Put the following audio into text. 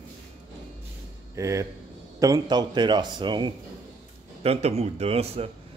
É tanta alteração, tanta mudança.